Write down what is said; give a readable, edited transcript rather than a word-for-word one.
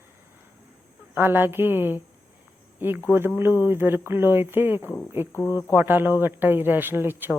అలాగే ఈ గోధుమలు ఇదివరకుల్లో అయితే ఎక్కువ కోటాలో గట్టా ఈ రేషన్లు ఇచ్చేవారు.